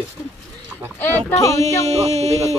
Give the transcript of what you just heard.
Ê, tao không.